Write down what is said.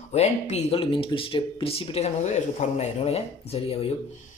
When P equal to mean precipitation हो। यसको formula हेर्नु होला यहाँ यसरी। अब यो।